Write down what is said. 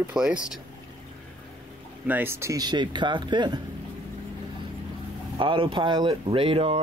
Replaced. Nice T-shaped cockpit. Autopilot, radar.